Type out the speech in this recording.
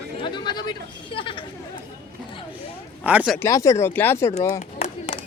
ಆಡ್ಸ, claps ಹೊಡ್ರು, claps ಹೊಡ್ರು.